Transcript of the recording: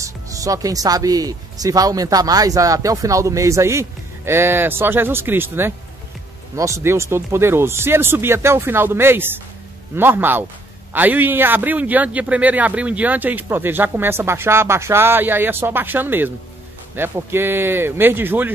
Só quem sabe se vai aumentar mais até o final do mês aí, é só Jesus Cristo, né? Nosso Deus Todo-Poderoso. Se ele subir até o final do mês, normal. Aí em abril em diante, dia 1º em abril em diante, aí pronto, ele já começa a baixar, baixar, e aí é só baixando mesmo, né? Porque mês de julho.